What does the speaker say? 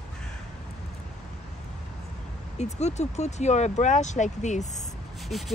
It's good to put your brush like this. It